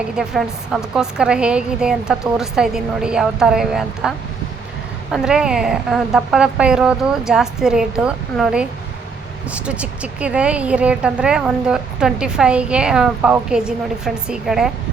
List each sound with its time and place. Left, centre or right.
0.2 s a woman's voice: centre
5.1 s a woman's voice: centre